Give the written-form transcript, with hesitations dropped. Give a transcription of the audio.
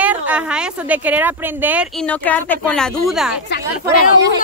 Ajá, eso, de querer aprender y no quedarte con la duda. Pero